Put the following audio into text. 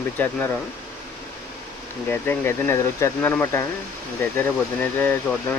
పంపించేస్తున్నారు. ఇంకైతే నిద్ర వచ్చేస్తుంది అనమాట. ఇంకైతే రేపు పొద్దునైతే చూద్దాం.